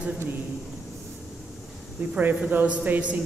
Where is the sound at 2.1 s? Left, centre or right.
Right.